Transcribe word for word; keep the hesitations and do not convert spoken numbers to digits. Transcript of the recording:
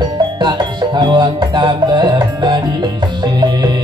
Tak sawang tambah manis.